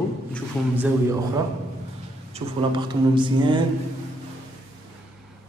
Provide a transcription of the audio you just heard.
نشوفوا من زاوية أخرى، شوفوا l'appartement مزيان.